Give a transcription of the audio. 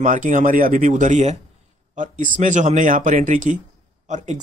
Marking हमारी अभी भी उधर ही है और इसमें जो हमने यहाँ पर एंट्री की और।